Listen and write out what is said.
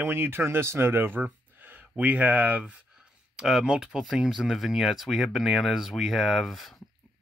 And when you turn this note over, we have multiple themes in the vignettes. We have bananas, we have